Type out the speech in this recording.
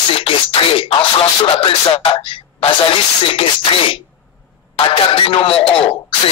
séquestré. En français on appelle ça bazali séquestré. Ata bino moko.